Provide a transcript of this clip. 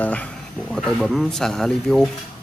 Bộ tay bấm xả Alivio.